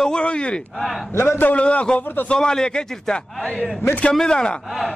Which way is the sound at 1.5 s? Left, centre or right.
Left.